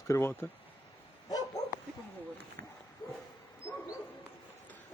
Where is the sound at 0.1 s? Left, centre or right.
Left.